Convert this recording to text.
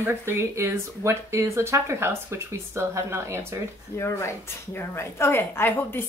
Number 3 is, what is a chapterhouse, which we still have not answered. You're right, you're right. Okay, I hope this